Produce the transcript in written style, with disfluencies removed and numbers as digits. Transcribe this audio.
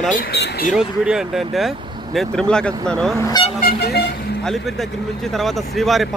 ఈరోజు వీడియో ఏంటంటే నేను తిరుమలకి వెళ్తున్నాను. చాలామంది అలిపిరి దగ్గర నుంచి తర్వాత శ్రీవారి.